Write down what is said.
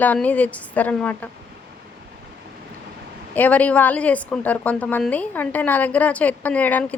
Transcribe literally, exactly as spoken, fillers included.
అన్నీ తెచ్చిస్తారనమాట. ఎవరి వాళ్ళు చేసుకుంటారు కొంతమంది. అంటే నా దగ్గర చేతి పని చేయడానికి.